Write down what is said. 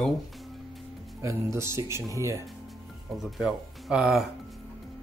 In this section here of the belt.